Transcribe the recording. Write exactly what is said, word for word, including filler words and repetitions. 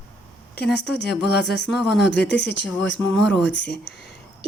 Кіностудія була заснована у дві тисячі восьмому році.